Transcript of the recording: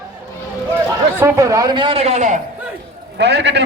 Super, அருமையான கால. வயர்கட்டில்.